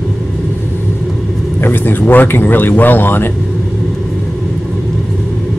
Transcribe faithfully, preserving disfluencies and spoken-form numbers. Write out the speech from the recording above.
Everything's working really well on it.